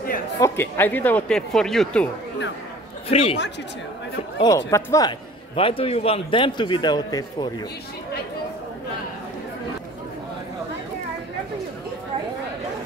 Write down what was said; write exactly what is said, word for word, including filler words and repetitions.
Yes. Okay, I videotape for you too. No. Free. I don't want you to. I don't want you to. Oh, But why? Why do you want them to videotape for you? Hi there, I remember you, right?